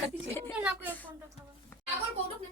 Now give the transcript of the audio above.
না কই কোনটা খাবো।